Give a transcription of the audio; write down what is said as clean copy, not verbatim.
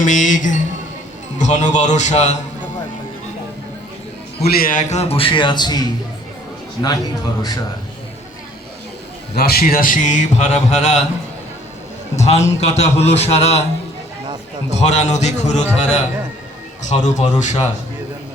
মেঘ ঘন বরষা, কুলে একা বসে আছি নাহি ভরসা। রাশি রাশি ভাড়া ভাড়া ধান কাটা হলো সারা, ভরা নদী ক্ষুরধারা খর পরশা।